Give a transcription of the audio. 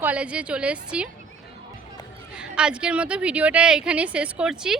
কলেজে চলে এসেছি। আজকের মতো ভিডিওটা এখানেই শেষ করছি।